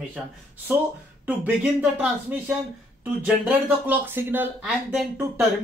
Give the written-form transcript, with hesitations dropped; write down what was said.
So to begin the transmission, to generate the clock signal and then to terminate.